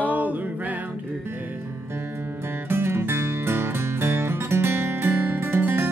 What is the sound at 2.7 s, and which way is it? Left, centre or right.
Music, right.